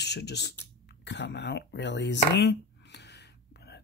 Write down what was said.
Should just come out real easy. I'm gonna